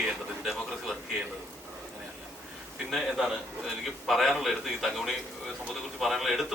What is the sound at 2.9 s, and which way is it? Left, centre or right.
A man's voice, centre.